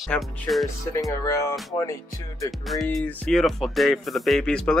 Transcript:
Temperature is sitting around 22 degrees. Beautiful day for the babies, but